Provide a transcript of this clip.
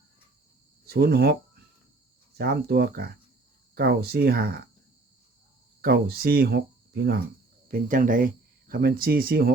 06 สามตัวกะ 945 946 พี่น้อง เป็นจังใด คันแม่น 446